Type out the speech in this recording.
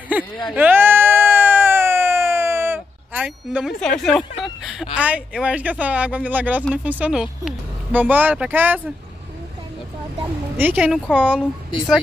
Ai, não deu muito certo, não. Ai, eu acho que essa água milagrosa não funcionou. Vambora pra casa? Ih, quem no colo. Será